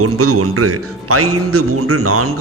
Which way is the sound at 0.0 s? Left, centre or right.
Right.